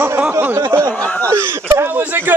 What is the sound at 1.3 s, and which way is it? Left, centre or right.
Speech, right.